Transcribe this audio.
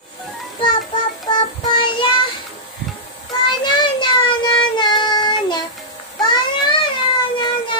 Papa, papaya, banana, banana, banana.